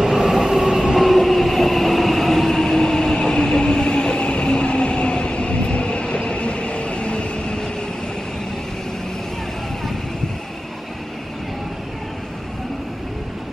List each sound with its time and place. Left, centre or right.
0.1 s train: centre
0.9 s train: centre; by 7.7 s left